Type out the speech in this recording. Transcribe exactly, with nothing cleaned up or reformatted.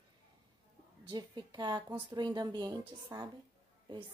De ficar construindo ambiente, sabe? Eu